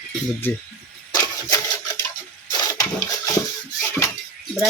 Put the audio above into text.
বুঝছি।